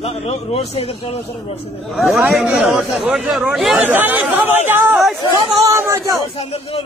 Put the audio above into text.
Road से इधर चलो सर, रोड से। रोड से।